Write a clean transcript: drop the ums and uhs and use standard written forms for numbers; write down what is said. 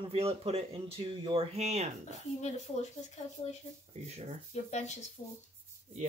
Reveal it, put it into your hand. You made a foolish miscalculation. Are you sure? Your bench is full. Yeah.